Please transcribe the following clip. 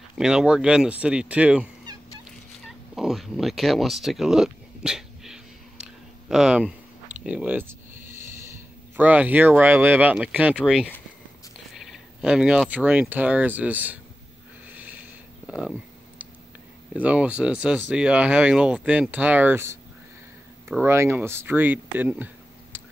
I mean, they'll work good in the city too. Oh, my cat wants to take a look. Anyways, for out here where I live out in the country, having off-terrain tires is almost a necessity. Having little thin tires for riding on the street didn't.